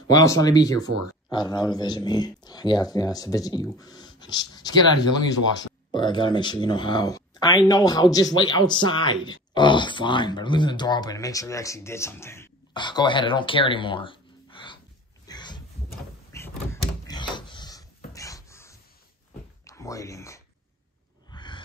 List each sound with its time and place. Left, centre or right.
0.1 s speech: centre
0.7 s speech: right
1.3 s speech: centre
5.9 s speech: centre
15.2 s a sound: centre
16.3 s door: centre
17.1 s a sound: centre